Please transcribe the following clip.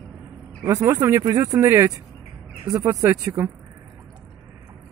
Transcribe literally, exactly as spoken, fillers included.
Возможно, мне придется нырять за подсадчиком.